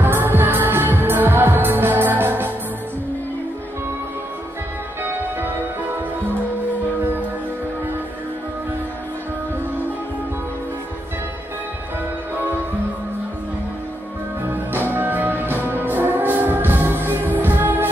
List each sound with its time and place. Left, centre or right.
0.0 s music: right
14.5 s music: right